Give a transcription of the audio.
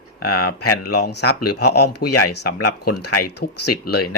แผ่นรองซับหรือผ้าอ้อมผู้ใหญ่สำหรับคนไทยทุกสิทธิ์เลย